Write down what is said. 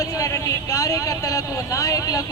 వచ్చినటువంటి కార్యకర్తలకు, నాయకులకు.